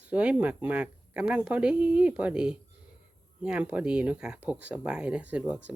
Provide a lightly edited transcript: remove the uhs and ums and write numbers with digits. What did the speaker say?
สวยมากๆกำลังพอดีพอดี งามพอดีเนาะค่ะพกสบายนะสะดวกส